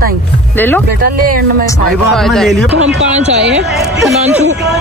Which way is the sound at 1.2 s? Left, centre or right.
Right.